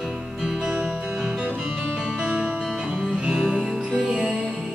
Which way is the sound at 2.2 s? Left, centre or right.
Right.